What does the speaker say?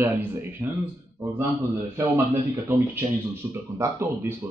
Realizations. For example, the ferromagnetic atomic chains on superconductor. This was